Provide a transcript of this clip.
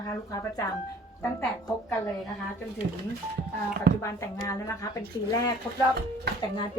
นะคะลูกค้าประจำตั้งแต่คบกันเลยนะคะ จนถึงปัจจุบันแต่งงานแล้วนะคะ เป็นปีแรกครบรอบแต่งงาน